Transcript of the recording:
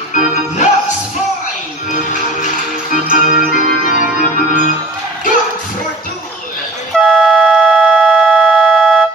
Last 5. Good for 2.